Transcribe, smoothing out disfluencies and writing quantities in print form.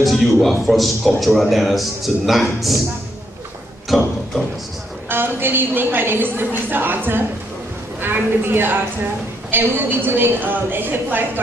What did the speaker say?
To you our first cultural dance tonight. Come, come, come. Good evening. My name is Nafisa Atta. I'm Nadia Atta. And we'll be doing a hip life.